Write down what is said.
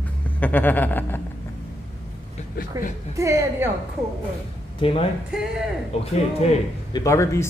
เท่เดียว cool. เท่ไหม เท่ โอเคเท่ Did Barbara B.